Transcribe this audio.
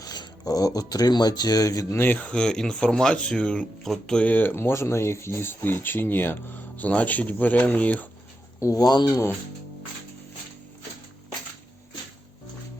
Отримати від них інформацію про те, можна їх їсти чи ні. Значить, беремо їх у ванну.